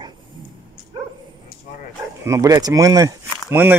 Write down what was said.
Ну, блядь, мы на